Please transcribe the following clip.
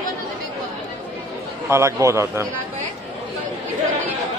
I like both of them.